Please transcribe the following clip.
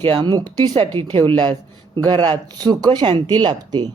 मुक्तीसाठी ठेवल्यास घरात सुखशांती लाभते.